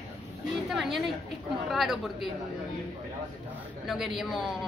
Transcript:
Y esta mañana es como raro porque no queríamos.